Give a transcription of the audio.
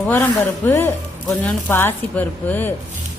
துவரம் பருப்பு, கொஞ்சோண்டு பாசி பருப்பு.